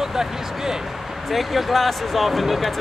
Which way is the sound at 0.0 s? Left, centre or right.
Centre.